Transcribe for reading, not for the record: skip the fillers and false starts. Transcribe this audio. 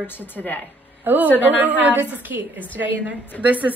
To today. Oh, so then I have, this is key. Is today in there? This is